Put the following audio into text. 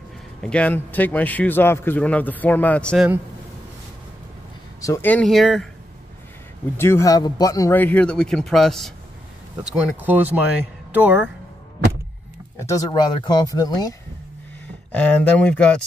Again, take my shoes off because we don't have the floor mats in. So in here, we do have a button right here that we can press that's going to close my door. It does it rather confidently. And then we've got